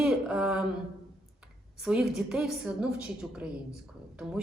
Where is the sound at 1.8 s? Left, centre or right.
Centre.